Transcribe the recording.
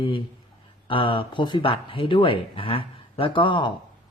Profibus ให้ด้วยนะฮะ แล้วก็